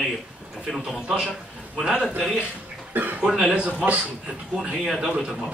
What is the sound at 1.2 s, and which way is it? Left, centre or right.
Speech, centre.